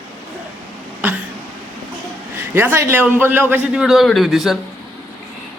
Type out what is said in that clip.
या साईडला येऊन बसल्यावर कशी ती व्हिडिओ व्हिडिओ दिसल.